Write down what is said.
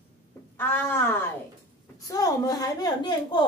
I。虽然我们还没有念过。